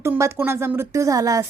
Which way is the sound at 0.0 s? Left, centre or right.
Centre.